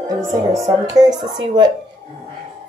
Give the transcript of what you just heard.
It was there. So I'm curious to see what